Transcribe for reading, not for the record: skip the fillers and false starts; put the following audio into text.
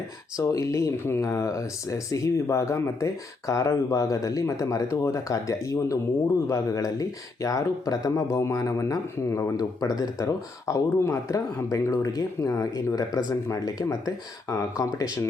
So ಇಲ್ಲಿ ಸಿಹಿ ವಿಭಾಗ ಮತ್ತು ಖಾರ ವಿಭಾಗದಲ್ಲಿ ಮತ್ತು ಮರೆತು ಹೋದ ಖಾದ್ಯ, ಈ ಒಂದು ಮೂರು ವಿಭಾಗಗಳಲ್ಲಿ ಯಾರು ಪ್ರಥಮ ಬಹುಮಾನವನ್ನು ಒಂದು ಪಡೆದಿರ್ತಾರೋ ಅವರು ಮಾತ್ರ ಬೆಂಗಳೂರಿಗೆ ಏನು ರೆಪ್ರೆಸೆಂಟ್ ಮಾಡಲಿಕ್ಕೆ ಮತ್ತು ಕಾಂಪಿಟೇಷನ್.